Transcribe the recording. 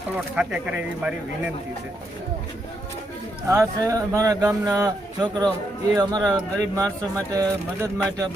Plot ખાતે કરે એવી મારી વિનંતી છે. આ છે અમારા ગામના છોકરો, એ અમારા ગરીબ માણસો માટે મદદ માટે.